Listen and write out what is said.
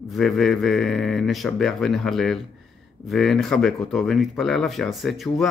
ונשבח ונהלל ונחבק אותו ונתפלל עליו שיעשה תשובה.